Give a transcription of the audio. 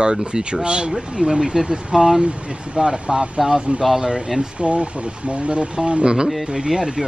Garden features? Originally when we did this pond, it's about a $5,000 install for the small little pond that we did. So if you had to do